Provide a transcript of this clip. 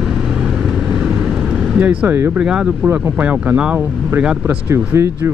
E é isso aí, obrigado por acompanhar o canal, obrigado por assistir o vídeo.